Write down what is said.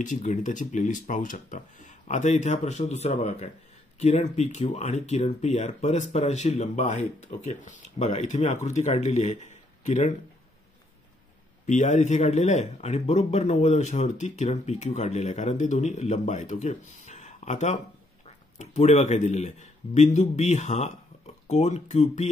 गणिताची प्लेलिस्ट पाहू शकता. आता इथे हा प्रश्न दुसरा बघा काय, किरण PQ आणि किरण PR परस्परांशी लंब आहेत. ओके, बघा इथे मी आकृती काढलेली आहे, किरण PR इथे काढलेला आहे आणि बरोबर 90 अंशावरती किरण PQ काढलेला आहे, कारण ते दोन्ही लंब आहेत. ओके, आता पुढे बघा काय दिलेलं आहे, बिंदू B हा कोन QP.